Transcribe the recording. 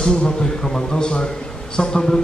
Słów o tych komandosach. Są to